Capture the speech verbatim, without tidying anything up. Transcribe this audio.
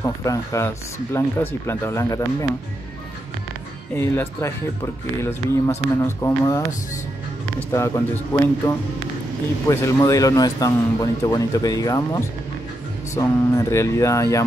Con franjas blancas y planta blanca también. Eh, las traje porque las vi más o menos cómodas, estaba con descuento y pues el modelo no es tan bonito bonito que digamos. Son en realidad ya.